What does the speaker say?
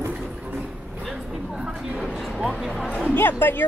There's people in front of you. Just walk in front of you. Yeah, but you're.